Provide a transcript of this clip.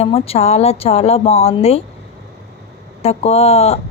చాలా చాలా బాగుంది. తక్కువ.